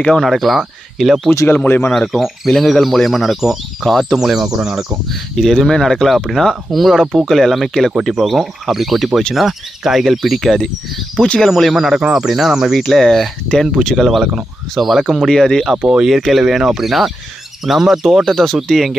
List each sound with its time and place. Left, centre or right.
0.2 s speech: centre
1.5 s speech: left
2.1 s speech: centre
4.2 s speech: centre
5.1 s speech: centre
11.1 s speech: left
11.4 s speech: centre
11.7 s speech: centre
12.7 s speech: centre
15.2 s speech: centre
15.8 s speech: right
16.3 s speech: centre
18.2 s speech: centre